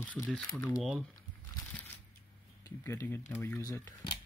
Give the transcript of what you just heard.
Also this for the wall, keep getting it, never use it.